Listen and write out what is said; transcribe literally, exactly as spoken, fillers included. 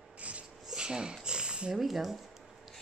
So here we go.